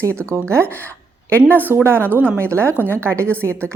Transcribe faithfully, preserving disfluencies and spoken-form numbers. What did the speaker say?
சேர்த்துக்கோங்க. எண்ணெய் சூடானதும் நம்ம இதில் கொஞ்சம் கடுகு சேர்த்துக்கலாம்.